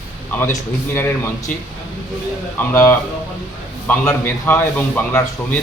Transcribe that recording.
আমাদের শহীদ মিনারের মঞ্চে আমরা বাংলার মেধা এবং বাংলার শ্রমের।